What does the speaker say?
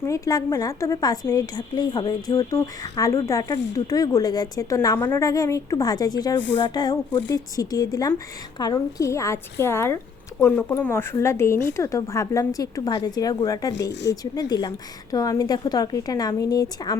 Minute লাগবে না, তবে 5 মিনিট ঢাকলেই হবে, যেহেতু আলুর ডাঁটা দুটোই গলে গেছে। তো নামানোর আগে আমি একটু ভাজা জিরার গুঁড়াটা উপর দিয়ে ছিটিয়ে দিলাম, কারণ কি আজকে আর অন্য কোনো মশলা দেইনি, তো ভাবলাম যে একটু ভাজা জিরা গুঁড়াটা দেই, এই জন্যে দিলাম। তো আমি দেখো তরকারিটা নামিয়ে নিয়েছি।